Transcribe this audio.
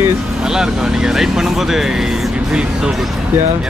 நல்லா இருக்கும். நீங்க ரைட் பண்ணும்போது it feel so good.